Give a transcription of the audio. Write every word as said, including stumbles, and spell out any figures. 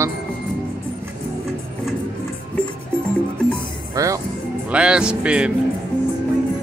Well, last spin.